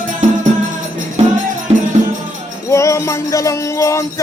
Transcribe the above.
ఓ మంగళం. ఓం.